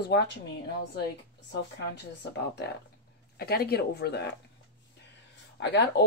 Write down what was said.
Was watching me, and I was like self-conscious about that. I gotta get over that. I got